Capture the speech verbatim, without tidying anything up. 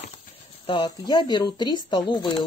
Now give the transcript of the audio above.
Так, я беру три столовые